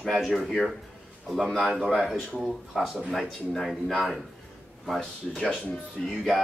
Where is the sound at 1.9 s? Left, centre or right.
Centre.